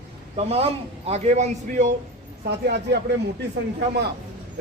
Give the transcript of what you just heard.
તમામ આગેવાનશ્રીઓ સાથે આજે આપણે મોટી સંખ્યામાં.